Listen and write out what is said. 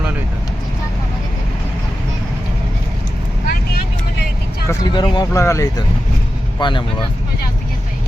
आलो इथं. कसली गरम वाफ लागायला इथं पाण्यामुळं.